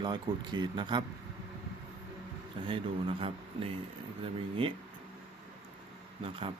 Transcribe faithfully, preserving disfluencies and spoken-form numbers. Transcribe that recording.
รอยขูดขีดนะครับ จะให้ดูนะครับ นี่ก็จะมีอย่างนี้ นะครับ